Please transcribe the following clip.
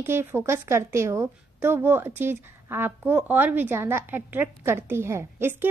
के फोकस करते हो तो वो चीज़ आपको और भी ज़्यादा अट्रैक्ट करती है। इसके।